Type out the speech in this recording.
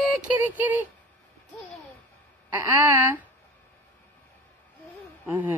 Kitty, kitty.